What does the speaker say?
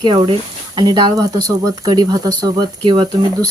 आवडेल. आणि डाळ भातासोबत, कढी भातासोबत किंवा तुम्ही दुसऱ्या